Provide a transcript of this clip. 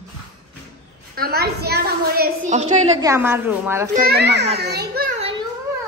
আমার চেয়ার, আমার এসি। একটা অইলো গি আমার রুম, আর একটা অইলো মাহার রুম।